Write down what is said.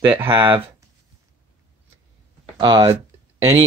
that have any